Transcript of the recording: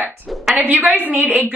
And if you guys need a